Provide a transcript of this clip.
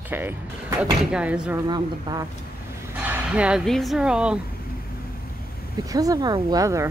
Okay. Okay, guys, are around the back. Yeah, these are all, because of our weather.